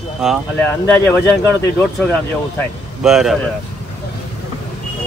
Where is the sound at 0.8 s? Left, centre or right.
Centre.